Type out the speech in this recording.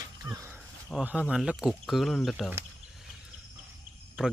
ആഹാ, നല്ല കൊക്കുകളുണ്ട് കേട്ടോ.